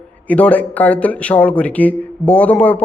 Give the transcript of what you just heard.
ഇതോടെ കഴുത്തിൽ ഷോൾ കുരുക്കി. ബോധം പോയപ്പോൾ.